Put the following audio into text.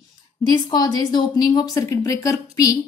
This causes the opening of circuit breaker P.